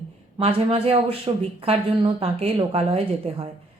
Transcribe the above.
মাঝে মাঝে অবশ্য ভিক্ষার জন্য তাকে লোকালয়ে যেতে হয়।